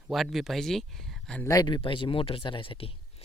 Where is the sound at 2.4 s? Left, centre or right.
Left.